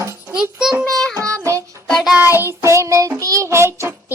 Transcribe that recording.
इस दिन में हमें पढ़ाई से मिलती है छुट्टी।